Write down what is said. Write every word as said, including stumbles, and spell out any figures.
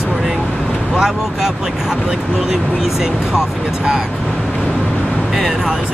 Morning. Well, I woke up like having like literally wheezing, coughing attack, and Holly was